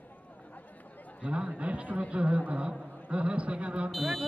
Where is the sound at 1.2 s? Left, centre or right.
Right.